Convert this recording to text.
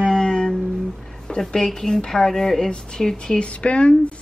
And the baking powder is 2 teaspoons.